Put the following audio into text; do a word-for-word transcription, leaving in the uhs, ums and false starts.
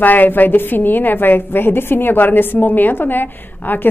Vai, vai definir, né, vai, vai redefinir agora nesse momento, né, a questão.